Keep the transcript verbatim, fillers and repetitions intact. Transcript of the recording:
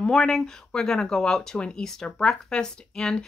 Morning, we're gonna go out to an Easter breakfast, and